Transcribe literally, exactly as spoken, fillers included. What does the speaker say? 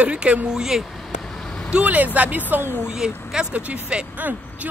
Perruque est mouillée. Tous les habits sont mouillés. Qu'est-ce que tu fais? Hum, tu